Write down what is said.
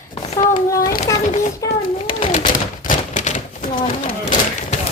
200จ้าบีบีก่อนนี่ ร้อนเท่าไหร่